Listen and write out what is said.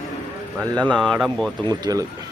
നല്ല നാടൻ പോത്തും കുട്ടികൾ.